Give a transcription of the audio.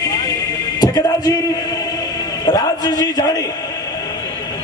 ठेकेदार जी, राज जी जानी।